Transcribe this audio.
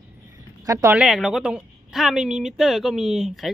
ขั้นตอนแรกเราก็ต้องถ้าไม่มีมิเตอร์ก็มีไข